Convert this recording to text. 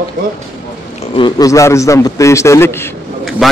O'zlaringizdan bitta eshitaylik.